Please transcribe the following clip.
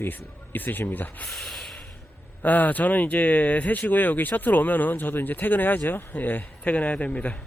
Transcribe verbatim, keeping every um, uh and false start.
있, 있으십니다. 아, 저는 이제 세 시고요. 여기 셔틀 오면은 저도 이제 퇴근해야죠. 예, 퇴근해야 됩니다.